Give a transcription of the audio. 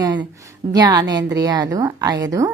జ్ఞానేంద్రియాలు 5.